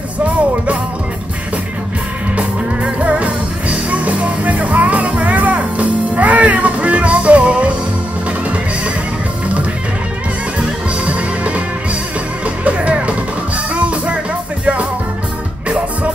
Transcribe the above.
Soul, Lord. Yeah. Blues gonna make it harder, baby. Baby, please don't go. Look at here. Blues ain't nothing, y'all. Need on some.